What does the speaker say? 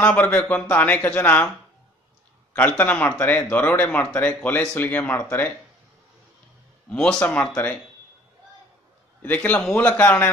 ಹಣ ಬರಬೇಕು ಅಂತ ಅನೇಕ ಜನ ಕಳ್ತನ ಮಾಡ್ತಾರೆ, ದರೋಡೆ ಮಾಡ್ತಾರೆ, ಕೊಲೆ ಸುಲಿಗೆ ಮಾಡ್ತಾರೆ, ಮೋಸ ಮಾಡ್ತಾರೆ. ಇದಕ್ಕೆಲ್ಲ ಮೂಲ ಕಾರಣ.